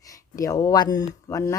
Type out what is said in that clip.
เดี๋ยววันหน้า